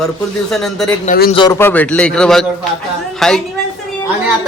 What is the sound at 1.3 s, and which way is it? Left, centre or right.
A man's voice, centre.